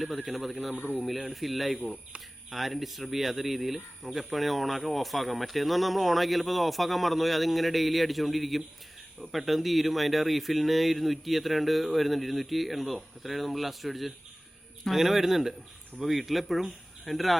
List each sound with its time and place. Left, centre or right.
0.2 s speech: centre
0.8 s speech: left
1.0 s speech: centre